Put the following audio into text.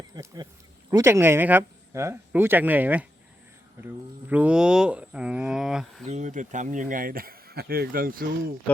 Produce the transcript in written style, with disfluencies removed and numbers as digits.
รู้จักเหนื่อยไหมครับ ฮะ รู้จักเหนื่อยไหม รู้ รู้อ๋อ รู้จะทำยังไงได้ ต้องสู้